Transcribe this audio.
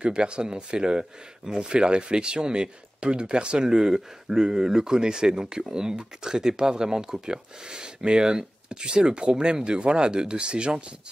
Personnes m'ont fait la réflexion, mais peu de personnes le connaissaient, donc on ne traitait pas vraiment de copieurs. Mais tu sais, le problème de, voilà, de ces gens qui,